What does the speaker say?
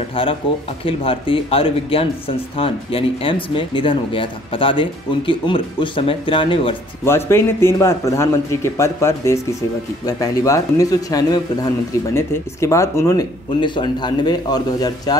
18 को अखिल भारतीय आयुर्विज्ञान संस्थान यानी एम्स में निधन हो गया था। बता दें, उनकी उम्र उस समय 93 वर्ष थी। वाजपेयी ने 3 बार प्रधानमंत्री के पद पर देश की सेवा की। वह पहली बार 1996 में प्रधानमंत्री बने थे। इसके बाद उन्होंने 1998 और 2004